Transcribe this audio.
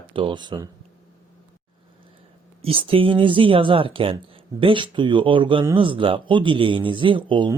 Olsun. İsteğinizi yazarken beş duyu organınızla o dileğinizi olmuş.